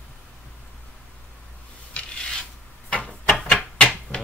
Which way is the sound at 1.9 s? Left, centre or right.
Centre.